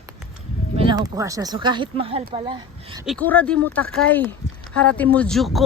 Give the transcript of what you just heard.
May nakukuha siya. So kahit mahal pala. Ikura di mo takay. Harati mo juko.